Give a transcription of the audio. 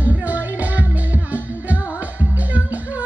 โรยราไม่อยากรอน้องขอ